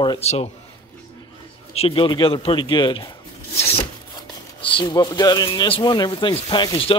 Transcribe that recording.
It, so should go together pretty good. See what we got in this one. Everything's packaged up.